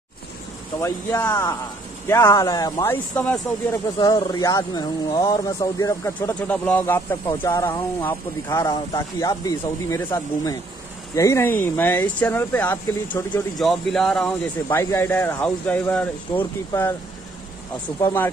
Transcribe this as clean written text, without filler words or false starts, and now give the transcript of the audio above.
तो भैया क्या हाल है, मैं इस समय सऊदी अरब के शहर रियाद में हूँ और मैं सऊदी अरब का छोटा छोटा ब्लॉग आप तक पहुँचा रहा हूँ, आपको दिखा रहा हूँ ताकि आप भी सऊदी मेरे साथ घूमें। यही नहीं, मैं इस चैनल पे आपके लिए छोटी छोटी जॉब भी ला रहा हूँ, जैसे bike rider, house driver, store keeper और सुपर मार्केट।